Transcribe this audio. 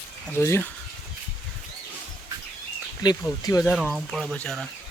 જોજો, તકલીફ સૌથી વધારે આમ પડે બચારા.